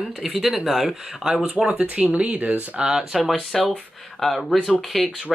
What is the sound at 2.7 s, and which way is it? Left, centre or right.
Speech, right.